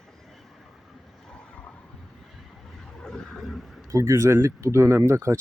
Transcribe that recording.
Bu güzellik bu dönemde kaç.